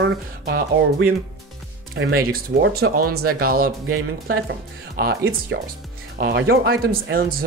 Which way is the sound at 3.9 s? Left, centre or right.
Right.